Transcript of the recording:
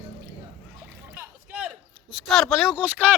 Oscar! Oscar, palihog Oscar.